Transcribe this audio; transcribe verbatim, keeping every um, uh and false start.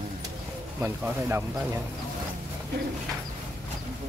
Mình khỏi phải động tới nha.